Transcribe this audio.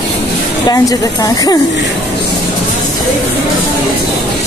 Bence de kanka.